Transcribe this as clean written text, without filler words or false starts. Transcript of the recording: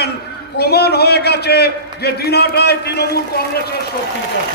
প্রমাণ হয়ে গেছে যে দিনহাটায় তৃণমূল কংগ্রেসের শক্তি।